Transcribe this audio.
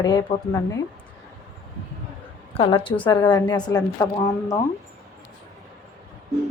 Ready అయిపోతుందండి. Colour చూసారు కదండి, అసలు ఎంత బాగుందో.